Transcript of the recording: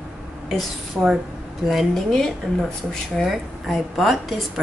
It's for blending it, I'm not so sure. I bought this brush.